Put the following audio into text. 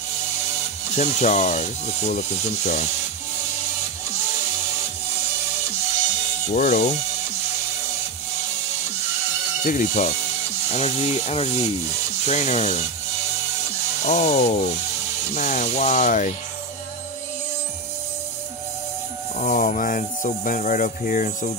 Chimchar. This is a cool looking Chimchar. Squirtle. Jigglypuff. Energy, energy. Trainer. Oh, man, why? Oh, man, it's so bent right up here and so